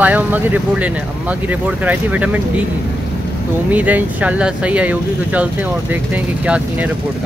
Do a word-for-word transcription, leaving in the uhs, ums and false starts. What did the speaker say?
आया अम्मा की रिपोर्ट लेने। अम्मा की रिपोर्ट कराई थी विटामिन डी की, तो उम्मीद है इंशाल्लाह सही आई होगी। तो चलते हैं और देखते हैं कि क्या सीन है रिपोर्ट का।